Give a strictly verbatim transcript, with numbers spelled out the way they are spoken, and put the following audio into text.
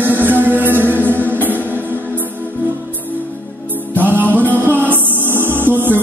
Dar am rămas tot.